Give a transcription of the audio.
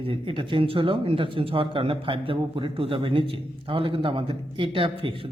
এটা চেঞ্জ হলো, ইন্টারচেঞ্জ হওয়ার কারণে 5 যাবে উপরে, 2 যাবে নিচে। তাহলে কিন্তু আমাদের এটা ফিক্স।